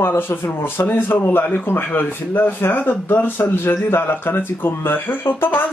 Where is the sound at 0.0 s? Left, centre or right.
Left.